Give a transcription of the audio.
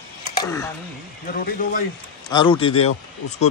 ये रोटी दो भाई। हाँ, रोटी दो उसको।